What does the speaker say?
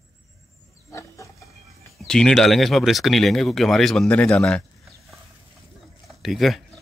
चीनी डालेंगे इसमें, अब रिस्क नहीं लेंगे क्योंकि हमारे इस बंदे ने जाना है, ठीक है।